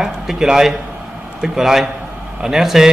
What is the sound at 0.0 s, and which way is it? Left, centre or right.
A man's voice, centre.